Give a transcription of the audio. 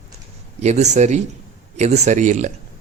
எது சரி, எது சரியில்லை.